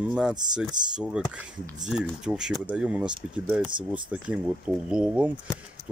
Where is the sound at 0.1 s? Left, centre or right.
Centre.